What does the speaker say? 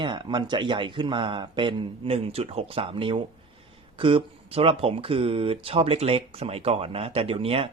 มันจะใหญ่ขึ้นมาเป็น 1.63 นิ้ว คือสำหรับผมคือชอบเล็กๆ สมัยก่อนนะ แต่เดี๋ยวนี้